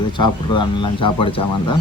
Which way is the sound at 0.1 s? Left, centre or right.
Centre.